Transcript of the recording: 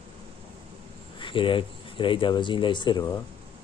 خێرایی دابەزین لای سەرەوە.